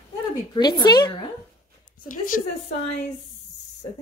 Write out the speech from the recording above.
That'll be pretty. Let's see. On her, huh? So this is a size, I think.